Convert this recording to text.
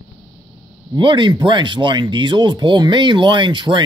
Letting branch line diesels pull mainline trains.